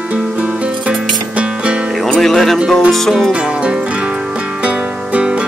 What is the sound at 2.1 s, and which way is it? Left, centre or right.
Music, centre.